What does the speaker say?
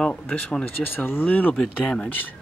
Well, this one is just a little bit damaged.